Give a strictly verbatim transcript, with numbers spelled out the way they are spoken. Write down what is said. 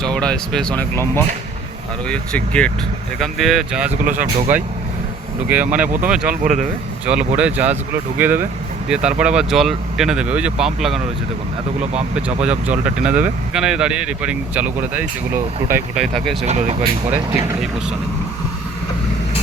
চওড়া স্পেস, অনেক লম্বা। আর ওই হচ্ছে গেট, এখান দিয়ে জাহাজগুলো সব ঢোকাই, ঢুকে মানে প্রথমে জল ভরে দেবে, জল ভরে জাহাজগুলো ঢুকিয়ে দেবে, দিয়ে তারপরে আবার জল টেনে দেবে। ওই যে পাম্প লাগানো রয়েছে দেখুন, এতগুলো পাম্পে ঝপাঝপ জলটা টেনে দেবে। এখানে দাঁড়িয়ে রিপেয়ারিং চালু করে দেয়, যেগুলো টোটাই ফোটাই থাকে সেগুলো রিপেয়ারিং করে ঠিক এই পোর্শনে।